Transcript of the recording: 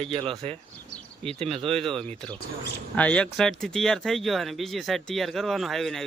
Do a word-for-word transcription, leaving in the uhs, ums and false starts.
થઈ ગયેલો છે, એ તમે જોઈ દો મિત્રો. આ એક સાઈડથી તૈયાર થઈ ગયો અને બીજી સાઈડ તૈયાર કરવાનો આવીને.